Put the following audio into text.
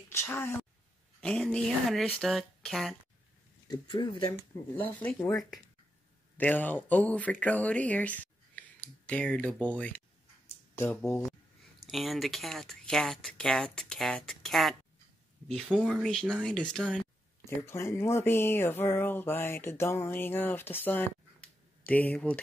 Child and the other's the cat. To prove their lovely work, they'll overthrow the earth. They're the boy, the boy, and the cat, cat, cat, cat, cat. Before each night is done, their plan will be unfurled by the dawning of the sun. They will.